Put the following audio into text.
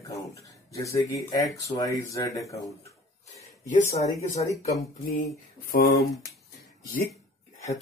Account, जैसे कि XYZ account, ये सारी की सारी कंपनी, फर्म, ये है।